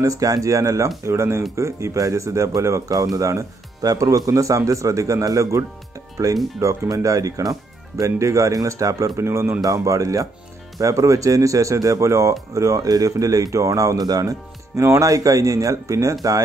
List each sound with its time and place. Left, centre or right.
0.0 s speech: right
9.2 s speech: right
9.6 s speech: right
14.8 s speech: right